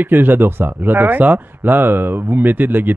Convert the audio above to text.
Que j'adore ça, j'adore ça. Là, vous me mettez de la gaieté.